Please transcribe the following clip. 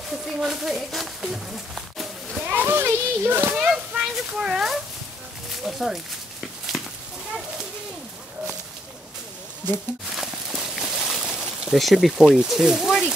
Does he want to play against you? Daddy, you can't find it for us. Oh, sorry. This should be 42. 40.